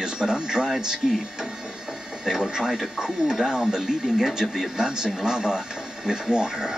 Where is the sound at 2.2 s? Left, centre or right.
Centre.